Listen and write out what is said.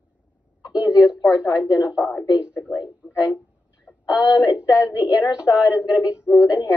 Easiest part to identify, basically, okay? It says the inner side is going to be smooth and